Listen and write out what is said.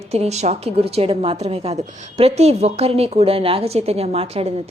వ్యక్తిని షాక్కి గురి చేయడం మాత్రమే కాదు, ప్రతి ఒక్కరిని కూడా నాగచైతన్య మాట్లాడిన.